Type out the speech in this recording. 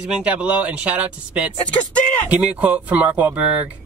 Link down below, and shout out to Spitz. It's Christina! Give me a quote from Mark Wahlberg.